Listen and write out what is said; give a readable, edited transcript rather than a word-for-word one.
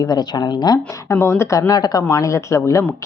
வர சேனலுங்க. நம்ம வந்து கர்நாடகா மாநிலத்தில் உள்ள முக்கிய